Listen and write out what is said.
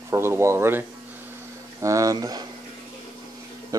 For a little while already, and it